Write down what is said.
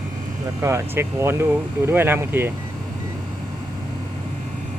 แล้วก็เช็คโวลต์ดูด้วยนะบางที